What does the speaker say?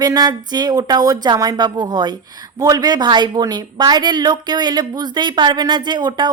না যে ওটা ওর জামাইবাবু হয়, বলবে ভাই বোনে। বাইরের লোক কেউ এলে বুঝতেই পারবে না যে ওটা।